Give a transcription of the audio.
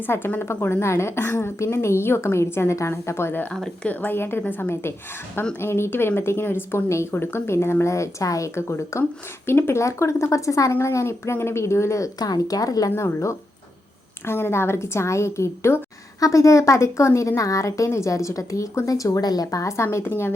അച്ഛൻ വന്നപ്പം കൊണ്ടുവന്നതാണ്. പിന്നെ നെയ്യൊക്കെ മേടിച്ച് തന്നിട്ടാണ് കേട്ടോ പോയത്, അവർക്ക് വയ്യാണ്ടിരുന്ന സമയത്തെ. അപ്പം എണീറ്റ് വരുമ്പോഴത്തേക്കിനും ഒരു സ്പൂൺ നെയ്യ് കൊടുക്കും. പിന്നെ നമ്മൾ ചായയൊക്കെ കൊടുക്കും. പിന്നെ പിള്ളേർക്ക് കൊടുക്കുന്ന കുറച്ച് സാധനങ്ങൾ ഞാൻ എപ്പോഴും അങ്ങനെ വീഡിയോയിൽ കാണിക്കാറില്ലെന്നേ ഉള്ളൂ. അങ്ങനെ അവർക്ക് ചായയൊക്കെ ഇട്ടു. അപ്പോൾ ഇത് പതുക്കെ ഒന്നിരുന്ന് ആറട്ടെ എന്ന് വിചാരിച്ചിട്ടോ. തീക്കുന്തം ചൂടല്ലേ, അപ്പോൾ ആ സമയത്തിന് ഞാൻ.